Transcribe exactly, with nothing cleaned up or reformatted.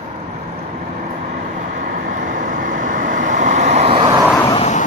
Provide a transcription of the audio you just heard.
(no speech)